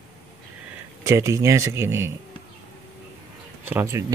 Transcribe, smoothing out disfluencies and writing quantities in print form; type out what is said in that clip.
Jadinya segini. Selanjutnya.